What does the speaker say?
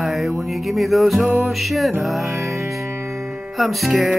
When you give me those ocean eyes, I'm scared.